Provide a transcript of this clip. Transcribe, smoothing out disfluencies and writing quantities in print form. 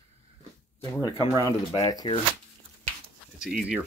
Then we're going to come around to the back here. It's easier.